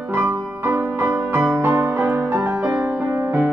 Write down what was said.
(no speech)